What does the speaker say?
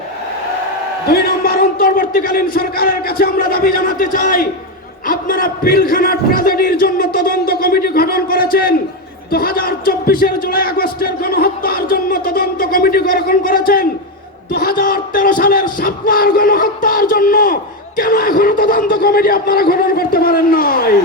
2 নম্বর, অন্তর্বর্তীকালীন সরকারের কাছে আমরা দাবি জানাতে চাই, আপনারা পিলখানা ট্র্যাজেডির জন্য তদন্ত কমিটি গঠন করেছেন, 2024-এর জুলাই আগস্টের গণহত্যার জন্য তদন্ত কমিটি গঠন করেছেন, 2013 সালের শাপলার গণহত্যার জন্য কেন এখনো তদন্ত কমিটি আপনারা গঠন করতে পারেন নাই?